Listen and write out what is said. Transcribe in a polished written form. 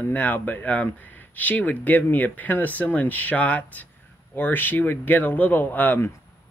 Now, but she would give me a penicillin shot, or she would get a little